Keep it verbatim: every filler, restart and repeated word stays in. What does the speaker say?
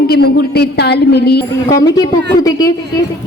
মুহূর্তের তাল মিলিয়ে কমিটির পক্ষ থেকে।